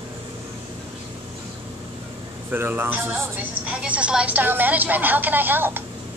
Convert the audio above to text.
If it allows us. Hello, this is Pegasus Lifestyle Management. How can I help?